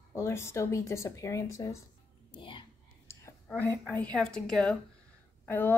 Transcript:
Will there still be disappearances? Yeah. I have to go. I love.